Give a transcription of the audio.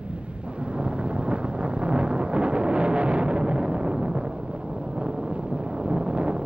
(no speech)